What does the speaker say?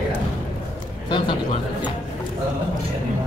서양사람들이 좋아하는 사람들이.